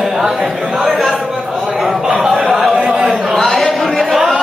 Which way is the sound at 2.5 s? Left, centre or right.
Centre.